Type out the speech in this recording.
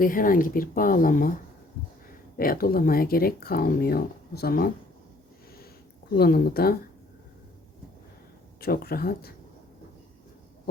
Herhangi bir bağlama veya dolamaya gerek kalmıyor. O zaman kullanımı da çok rahat.